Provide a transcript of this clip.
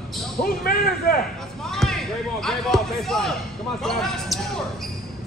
Whose man is that? That's mine. Gray ball, baseline. Come on, Sam.